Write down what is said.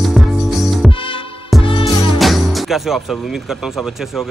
कैसे हो आप सब? उम्मीद करता हूँ सब अच्छे से होंगे।